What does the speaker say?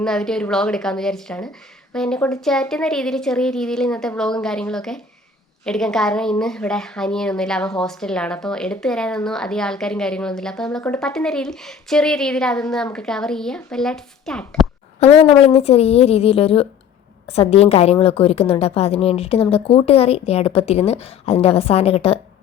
ഇന്ന് അതിന്റെ ഒരു വ്ളോഗ് എടുക്കാമെന്ന് വിചാരിച്ചിട്ടാണ്. അപ്പോൾ എന്നെക്കൊണ്ട് പറ്റുന്ന രീതിയിൽ ചെറിയ രീതിയിൽ ഇന്നത്തെ വ്ളോഗും കാര്യങ്ങളൊക്കെ എടുക്കാൻ കാരണം ഇന്ന് ഇവിടെ അനിയനൊന്നുമില്ല, അവൻ ഹോസ്റ്റലിലാണ്. അപ്പോൾ എടുത്തു തരാനൊന്നും അധികം ആൾക്കാരും കാര്യങ്ങളൊന്നുമില്ല. അപ്പോൾ നമ്മളെ കൊണ്ട് പറ്റുന്ന രീതിയിൽ ചെറിയ രീതിയിൽ അതൊന്ന് നമുക്ക് കവർ ചെയ്യാം. അപ്പോൾ let's start. അങ്ങനെ നമ്മളിന്ന് ചെറിയ രീതിയിലൊരു സദ്യയും കാര്യങ്ങളൊക്കെ ഒരുക്കുന്നുണ്ട്. അപ്പോൾ അതിന് വേണ്ടിയിട്ട് നമ്മുടെ കൂട്ടുകറി ദേ അടുപ്പത്തിരുന്ന് അതിന്റെ അവസാനഘട്ട.